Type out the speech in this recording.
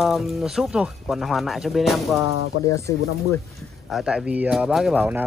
súp thôi, còn hoàn lại cho bên em con DAC 450. Tại vì bác ấy bảo là.